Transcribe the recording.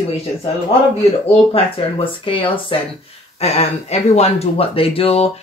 So a lot of you, the old pattern was chaos and everyone do what they do.